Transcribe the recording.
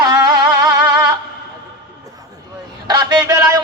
রাতের বেলায়।